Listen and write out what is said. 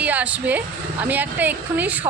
আসবে। আমি একটা এক্ষুনি।